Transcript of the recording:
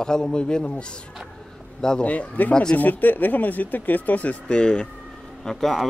Trabajado muy bien, hemos dado Déjame decirte que estos, acá, a